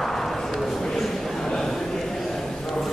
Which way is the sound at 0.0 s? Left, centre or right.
Centre.